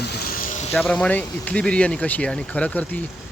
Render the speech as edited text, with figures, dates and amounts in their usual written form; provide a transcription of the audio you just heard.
त्याप्रमाणे इथली बिर्याणी कशी आहे आणि खरोखर ती.